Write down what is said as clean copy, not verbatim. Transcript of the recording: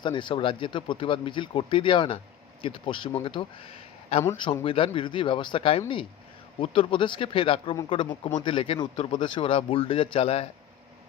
এসব রাজ্যে তো প্রতিবাদ মিছিল করতেই দেওয়া হয় না, কিন্তু পশ্চিমবঙ্গে তো এমন সংবিধান বিরোধী ব্যবস্থা কায়েম নেই। উত্তরপ্রদেশকে ফের আক্রমণ করে মুখ্যমন্ত্রী লেখেন, উত্তরপ্রদেশে ওরা বুলডোজার চালায়।